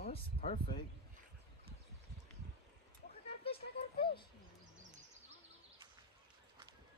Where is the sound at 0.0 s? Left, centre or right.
Centre.